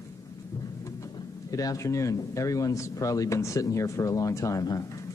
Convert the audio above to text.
Good afternoon. Everyone's probably been sitting here for a long time, huh?